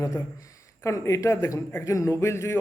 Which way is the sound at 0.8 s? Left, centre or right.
Left.